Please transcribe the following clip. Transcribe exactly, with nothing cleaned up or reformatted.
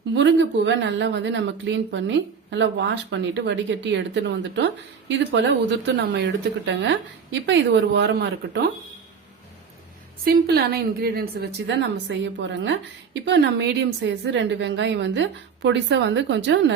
முருங்கைப்பூவை நல்லா வந்து நம்ம க்ளீன் பண்ணி நல்லா வாஷ் பண்ணிட்டு வடிகட்டி எடுத்துன்னு வந்துட்டோம். இது போல் உதிர்த்து நம்ம எடுத்துக்கிட்டோங்க. இப்போ இது ஒரு ஓரமாக இருக்கட்டும். சிம்பிளான இன்க்ரீடியன்ஸ் வச்சு தான் நம்ம செய்ய போகிறோங்க. இப்போ நான் மீடியம் சைஸ் ரெண்டு வெங்காயம் வந்து பொடிசாக வந்து கொஞ்சம்.